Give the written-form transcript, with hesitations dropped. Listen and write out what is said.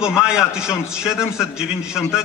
Maja 1790.